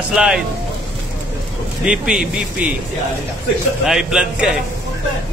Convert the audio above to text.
Slide. BP, BP. High blood ka eh.